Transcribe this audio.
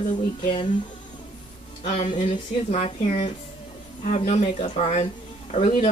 The weekend. And excuse my appearance, I have no makeup on. I really don't.